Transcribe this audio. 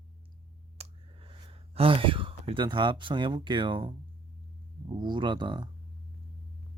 아휴, 일단 다 합성해볼게요. 우울하다.